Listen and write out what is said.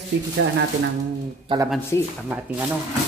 Pipisaan natin ng kalamansi ang ating ano.